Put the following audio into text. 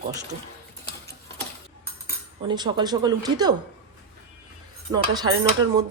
কষ্ট। অনেক সকাল সকাল উঠি তো, 9টা 9:30টার মধ্যে।